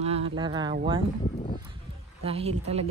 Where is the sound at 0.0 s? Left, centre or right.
Right.